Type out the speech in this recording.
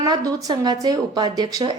दूध संघाचे उपाध्यक्ष.